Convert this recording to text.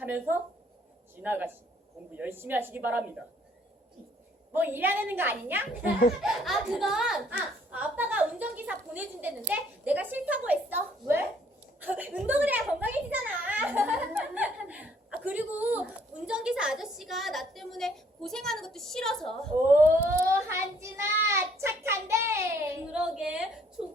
하면서 진아가씨 공부 열심히 하시기 바랍니다. 뭐 일해야 되는 거 아니냐? 아, 그건 아빠가 운전기사 보내준댔는데 내가 싫다고 했어. 왜? 운동을 해야 건강해지잖아. 아, 그리고 운전기사 아저씨가 나 때문에 고생하는 것도 싫어서. 오, 한진아 착한데. 그러게.